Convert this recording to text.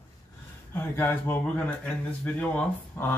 Alright guys, well, we're gonna end this video off.